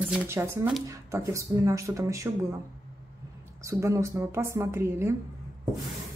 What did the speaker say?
Замечательно. Так, я вспоминаю, что там еще было. Судьбоносного посмотрели.